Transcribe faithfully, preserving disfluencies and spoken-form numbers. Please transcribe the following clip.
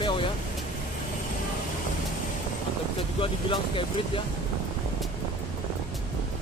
Ya, atau bisa juga dibilang skybridge ya.